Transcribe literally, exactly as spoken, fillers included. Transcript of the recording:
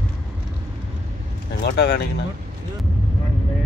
എങ്ങോട്ടാ കാണിക്കണ?